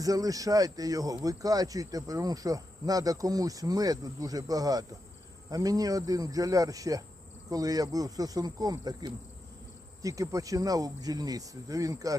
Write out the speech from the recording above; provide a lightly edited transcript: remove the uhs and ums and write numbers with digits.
Залишайте його, викачуйте, тому що треба комусь меду дуже багато. А мені один бджоляр ще, коли я був сосунком таким, тільки починав у бджільництві, то він каже: